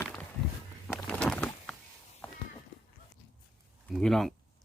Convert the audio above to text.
พี่น้อง